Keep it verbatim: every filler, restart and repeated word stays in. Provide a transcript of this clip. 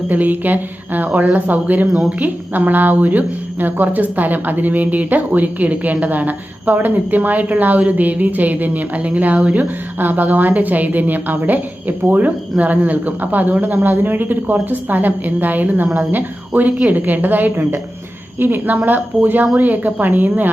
തെളിയിക്കാൻ ഉള്ള സൗകര്യം നോക്കി നമ്മൾ ആ ഒരു കുറച്ച് സ്ഥലം അതിന് വേണ്ടിയിട്ട് ഒരുക്കിയെടുക്കേണ്ടതാണ്. അപ്പോൾ അവിടെ നിത്യമായിട്ടുള്ള ആ ഒരു ദേവീ ചൈതന്യം അല്ലെങ്കിൽ ആ ഒരു ഭഗവാന്റെ ചൈതന്യം അവിടെ എപ്പോഴും നിറഞ്ഞു നിൽക്കും. അപ്പോൾ അതുകൊണ്ട് നമ്മൾ അതിന് വേണ്ടിയിട്ടൊരു കുറച്ച് സ്ഥലം എന്തായാലും നമ്മളതിന് ഒരുക്കിയെടുക്കേണ്ടതായിട്ടുണ്ട്. ഇനി നമ്മൾ പൂജാമുറിയൊക്കെ പണിയുന്ന.